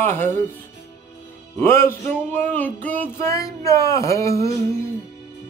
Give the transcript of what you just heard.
Let's don't let a good thing die.